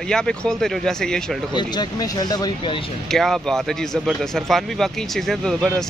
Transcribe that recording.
यहाँ पे खोलते जो जैसे ये शर्ट खोली, चेक में शर्ट है, बड़ी प्यारी शर्ट। क्या बात है जी, ज़बरदस्त। इरफान भी बाकी चीज़ें तो ज़बरदस्त।